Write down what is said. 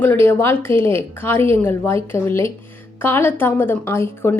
உங்களுடைய வாழ்க்கையிலே காரியங்கள் வாய்க்கவில்லை, காலதாமதம் ஆகிக்கொண்டு.